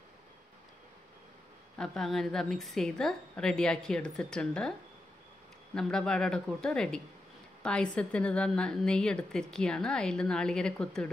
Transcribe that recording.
അപ്പോൾ അങ്ങനെ ഇതാ മിക്സ് ചെയ്ത് റെഡിയാക്കി എടുത്തിട്ടുണ്ട്. നമ്മുടെ വടയുടെ കൂട്ട് റെഡി. പായസത്തിന് ഇതാ നെയ്യ് എടുത്തിരിക്കുകയാണ്. അതിൽ നാളികേര കൊത്തിടുക.